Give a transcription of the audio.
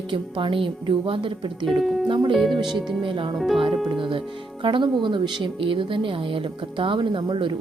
പണിയും രൂപാന്തരപ്പെടുത്തിയെടുക്കും. നമ്മൾ ഏത് വിഷയത്തിന്മേലാണോ ഭാരപ്പെടുന്നത്, കടന്നുപോകുന്ന വിഷയം ഏതു തന്നെ ആയാലും കർത്താവിന് നമ്മളിലൊരു